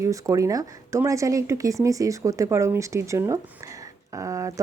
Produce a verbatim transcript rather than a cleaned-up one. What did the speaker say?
Use করি না। তোমরা চাইলে একটু কিশমিশ ইউজ করতে পারো মিষ্টির জন্য।